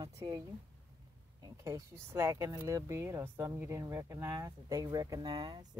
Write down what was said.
I'll tell you, in case you slacking a little bit or something you didn't recognize, that they recognize.